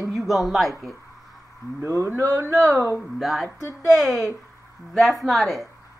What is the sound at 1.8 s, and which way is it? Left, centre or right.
Speech, right.